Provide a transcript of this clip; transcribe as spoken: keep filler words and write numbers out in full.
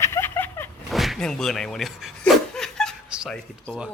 แม่งเบอร์ไหนวะเนี่ย ใส่ผิดปะวะ